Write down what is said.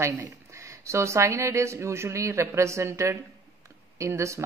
Cyanide. So cyanide is usually represented in this manner.